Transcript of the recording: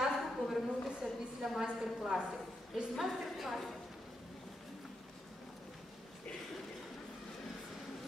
Повернутися після майстер-класів. Ось майстер-класів.